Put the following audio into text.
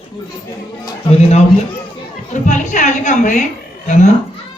म्हणजे नाव आपलं? रुपाली शहाजी कांबळे. त्यांना.